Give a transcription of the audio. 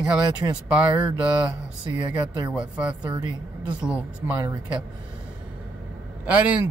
How that transpired, see, I got there, what, 5:30? Just a little minor recap. I didn't